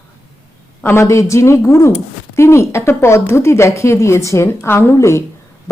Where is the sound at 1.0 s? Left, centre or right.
Left.